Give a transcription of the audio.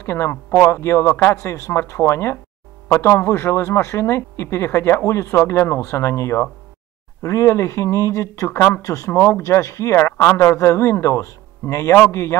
По геолокации в смартфоне, потом вышел из машины и, переходя улицу, оглянулся на нее. Really he needed to come to smoke just here, under the windows. Nejaugi.